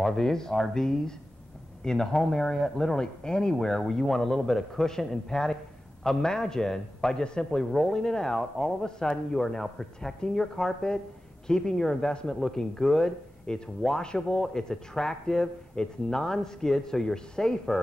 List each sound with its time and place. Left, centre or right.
0.0 s speech: centre
8.8 s speech: centre